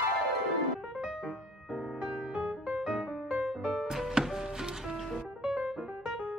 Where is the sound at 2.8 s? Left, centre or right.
Right.